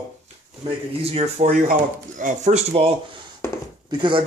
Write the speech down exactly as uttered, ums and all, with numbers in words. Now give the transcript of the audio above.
To make it easier for you, how uh, first of all, because I've